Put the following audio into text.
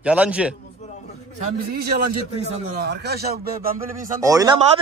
Yalancı. Sen bizi iyice yalancı ettin insanlara. Arkadaşlar ben böyle bir insan değilim. Oynama abi.